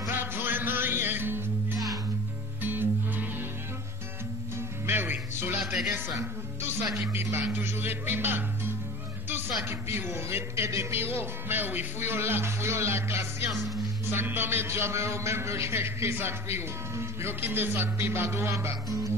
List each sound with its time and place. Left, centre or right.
0.1 s music: right
2.6 s music: right
4.8 s music: right
5.6 s music: centre
6.1 s a man's voice: right
9.7 s a man's voice: right
13.5 s speech: centre
14.1 s a man's voice: right